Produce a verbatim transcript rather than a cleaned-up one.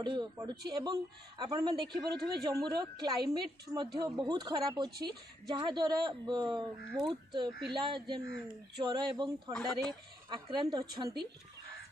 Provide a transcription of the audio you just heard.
ପଡ଼ୁଛି। ଏବଂ ଆପଣମାନେ ଦେଖିପାରୁଥିବେ, ଜମ୍ମୁର କ୍ଲାଇମେଟ୍ ମଧ୍ୟ ବହୁତ ଖରାପ ଅଛି, ଯାହାଦ୍ୱାରା ବହୁତ ପିଲା ଜ୍ୱର ଏବଂ ଥଣ୍ଡାରେ ଆକ୍ରାନ୍ତ ଅଛନ୍ତି।